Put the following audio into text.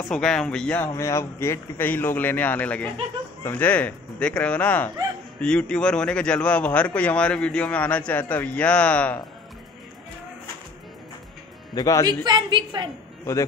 हो गए हम भैया, हमें अब गेट पे ही लोग लेने आने लगे हैं, समझे? देख रहे हो ना, यूट्यूबर होने का जलवा, अब हर कोई हमारे वीडियो में आना चाहता है भैया। देखो आज big fan, big fan. वो देखो।